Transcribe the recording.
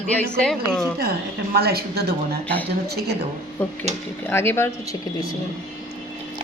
দিয়ে হইছে। একটা মালাই শুদ্ধ দেবো না, তার জন্য ছেঁকে দেবো। ওকে ওকে ওকে, আগেবার তো ছেঁকে দিয়েছিলেন।